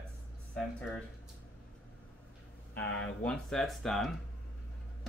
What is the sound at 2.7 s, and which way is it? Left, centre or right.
Speech, centre.